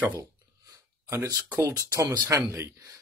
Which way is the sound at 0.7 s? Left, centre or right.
Right.